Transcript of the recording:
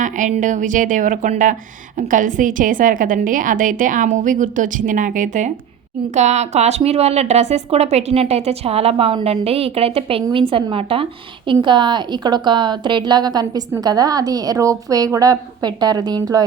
And Vijay Devarakonda కలిసి చేశారు కదండి, అదైతే ఆ మూవీ గుర్తొచ్చింది నాకైతే. ఇంకా కాశ్మీర్ వాళ్ళ డ్రెస్సెస్ కూడా పెట్టినట్టయితే చాలా బాగుండండి. ఇక్కడైతే పెంగ్విన్స్ అనమాట. ఇంకా ఇక్కడ ఒక థ్రెడ్ లాగా కనిపిస్తుంది కదా, అది రోప్ వే కూడా పెట్టారు దీంట్లో.